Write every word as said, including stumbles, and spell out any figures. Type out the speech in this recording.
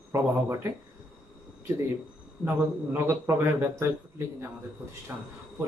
প্রবাহ ঘটে। যদি নগদ নগদ প্রবাহের ব্যত্যয় ঘটলে কিন্তু আমাদের প্রতিষ্ঠান।